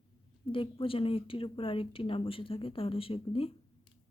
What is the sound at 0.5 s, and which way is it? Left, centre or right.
Speech, left.